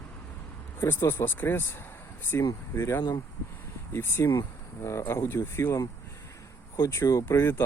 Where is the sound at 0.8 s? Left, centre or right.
Left.